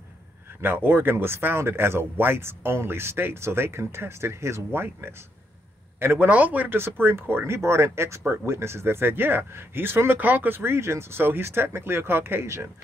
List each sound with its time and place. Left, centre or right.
0.6 s speech: right